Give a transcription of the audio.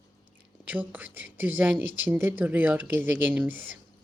Çok düzen içinde duruyor gezegenimiz.